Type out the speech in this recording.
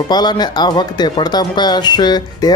રૂપાલાને આ વખતે પડતા મુકાયા છે. તે.